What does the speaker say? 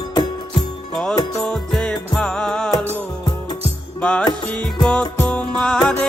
কত যে ভালো বাসি গো তোমারে।